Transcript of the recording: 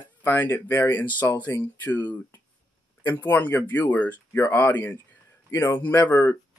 Find it very insulting to inform your viewers, your audience, you know, whomever.